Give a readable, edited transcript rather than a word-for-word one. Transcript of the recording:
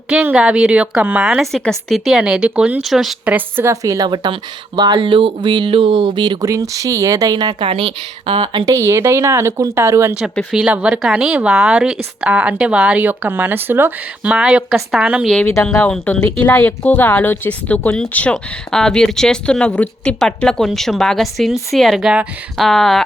ముఖ్యంగా వీరి యొక్క మానసిక స్థితి అనేది కొంచెం స్ట్రెస్గా ఫీల్ అవ్వటం, వాళ్ళు వీళ్ళు వీరి గురించి ఏదైనా కానీ అంటే ఏదైనా అనుకుంటారు అని చెప్పి ఫీల్ అవ్వరు. కానీ వారి యొక్క మనసులో మా యొక్క స్థానం ఏ విధంగా ఉంటుంది ఇలా ఎక్కువగా ఆలోచిస్తూ కొంచెం వీరు చేస్తున్న వృత్తి పట్ల కొంచెం బాగా సిన్సియర్గా.